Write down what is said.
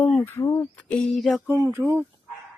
রূপ, এইরকম রূপ।